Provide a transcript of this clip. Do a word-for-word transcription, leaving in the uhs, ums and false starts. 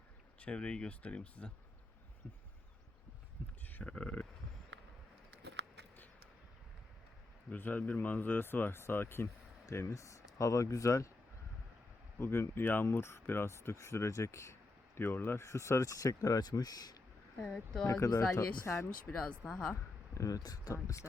Çevreyi göstereyim size. Şöyle. Güzel bir manzarası var. Sakin deniz. Hava güzel. Bugün yağmur biraz döküştürecek diyorlar. Şu sarı çiçekler açmış. Evet, doğa Ne kadar güzel tatlı. Yeşermiş biraz daha. Evet, tatlı. Güzel.